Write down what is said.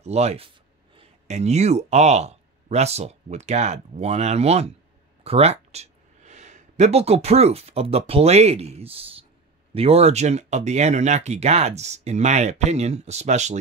Life. And you all wrestle with God one-on-one, correct? Biblical proof of the Pleiades, the origin of the Anunnaki gods, in my opinion, especially